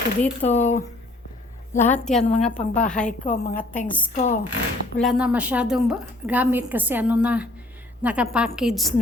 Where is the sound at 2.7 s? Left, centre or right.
Centre.